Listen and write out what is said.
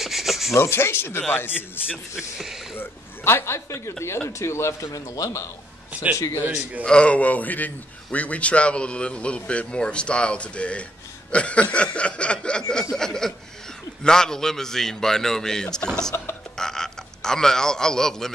Location devices. I figured the other two left them in the limo. Since you guys. There you go. Oh, well, we didn't. We traveled a little bit more of style today. Not a limousine by no means, because I'm not. I love limousines.